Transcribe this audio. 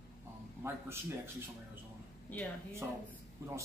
Mike Rashid actually is from Arizona. Yeah, he is. So we don't.